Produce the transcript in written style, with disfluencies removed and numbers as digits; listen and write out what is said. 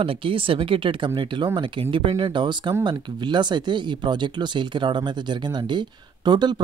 మనకి సెమీగేటెడ్ కమ్యూనిటీలో మనకి independent house come మనకి విల్లాస్ అయితే ఈ ప్రాజెక్ట్లో సేల్కి రావడం అయితే జరిగిందండి. టోటల్.